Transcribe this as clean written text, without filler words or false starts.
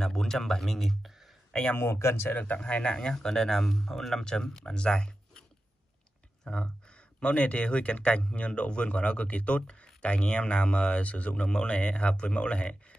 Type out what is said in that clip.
Là 470.000. Anh em mua một cân sẽ được tặng hai nạng nhé. Còn đây là mẫu 5 chấm bản dài. Đó. Mẫu này thì hơi kén cành nhưng độ vươn của nó cực kỳ tốt. Cành anh em nào mà sử dụng được mẫu này, hợp với mẫu này.